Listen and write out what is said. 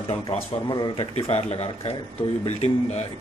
Down transformer और rectifier लगा रखा है, तो ये बिल्ट इन।